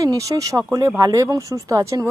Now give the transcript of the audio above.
নিশ্চয়ই সকলে ভালো এবং সুস্থ আছেন।